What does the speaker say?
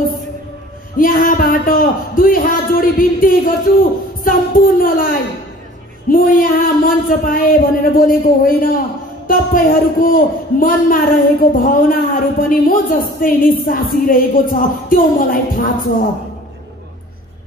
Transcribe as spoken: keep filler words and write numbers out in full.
यहाँबाट दुई हात जोडी बिन्ती गर्छु सम्पूर्णलाई। म यहाँ मञ्च पाएँ भनेर बोलेको होइन, तपाईहरूको मनमा रहेको भावनाहरू पनि म जस्तै निस्सासिरहेको छ, त्यो मलाई थाहा छ।